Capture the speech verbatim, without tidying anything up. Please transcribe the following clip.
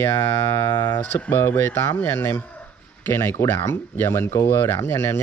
Uh, Super vê tám nha anh em. Cây này của Đảm và mình cover Đảm nha anh em nhé.